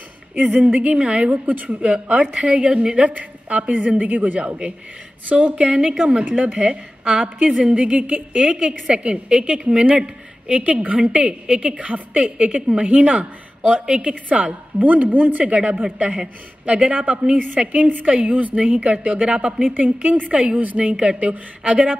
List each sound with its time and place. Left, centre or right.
0.4 s a woman's voice: right
1.3 s a woman's voice: right
1.8 s a woman's voice: right
3.1 s a woman's voice: right
4.4 s a woman's voice: right
15.4 s a woman's voice: right
19.7 s a woman's voice: right